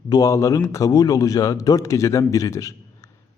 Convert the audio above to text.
Duaların kabul olacağı 4 geceden biridir.